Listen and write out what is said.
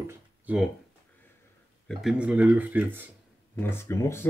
So, der Pinsel, der dürfte jetzt nass genug sein.